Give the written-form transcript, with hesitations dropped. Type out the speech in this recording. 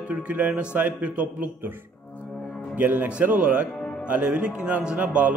Türkülerine sahip bir topluluktur. Geleneksel olarak Alevilik inancına bağlı.